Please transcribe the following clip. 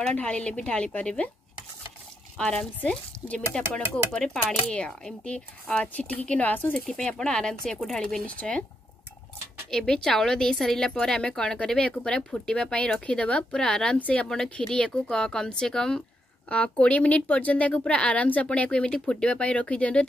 ଆପଣ ଢାଳିଲେ ବି ଢାଳି ପାରିବେ ଆରାମସେ, ଯେମିତି ଆପଣଙ୍କ ଉପରେ ପାଣି ଏମିତି ଛିଟିକିକି ନ ଆସୁ, ସେଥିପାଇଁ ଆପଣ ଆରାମସେ ୟାକୁ ଢାଳିବେ ନିଶ୍ଚୟ। ଏବେ ଚାଉଳ ଦେଇ ସାରିଲା ପରେ ଆମେ କ'ଣ କରିବା, ୟାକୁ ପୁରା ଫୁଟିବା ପାଇଁ ରଖିଦେବା। ପୁରା ଆରାମସେ ଆପଣ କ୍ଷୀରି ୟାକୁ କମ୍ ସେ କମ୍ 20 ମିନିଟ୍ ପର୍ଯ୍ୟନ୍ତ ୟାକୁ ପୁରା ଆରାମସେ ଆପଣ ୟାକୁ ଏମିତି ଫୁଟିବା ପାଇଁ ରଖିଦିଅନ୍ତୁ।